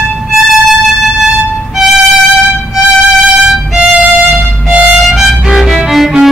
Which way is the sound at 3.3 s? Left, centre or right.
Centre.